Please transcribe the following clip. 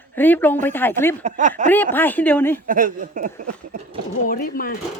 รีบลงไปถ่ายคลิป รีบไปเดี๋ยวนี้ โอ้โห รีบมา